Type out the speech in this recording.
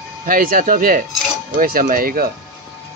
拍一下照片，我也想买一个。